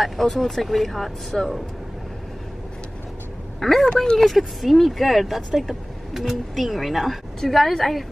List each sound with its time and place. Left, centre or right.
0.0 s speech: centre
3.5 s a woman's voice: centre
4.2 s speech: centre